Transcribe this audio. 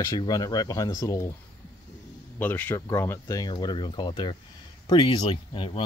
Actually run it right behind this little weatherstrip grommet thing or whatever you want to call it there pretty easily, and it